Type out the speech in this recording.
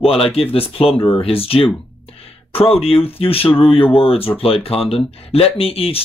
while I give this plunderer his due." "Proud youth, you shall rue your words," replied Condon. "Let me each